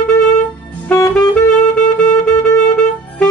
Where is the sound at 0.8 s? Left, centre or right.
Centre.